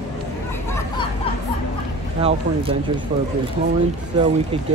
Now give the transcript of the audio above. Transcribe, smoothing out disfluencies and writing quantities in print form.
California Adventures for a brief moment so we could get.